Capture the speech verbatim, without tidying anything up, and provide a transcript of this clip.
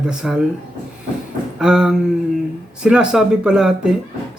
Dasal. Ang sinasabi pala.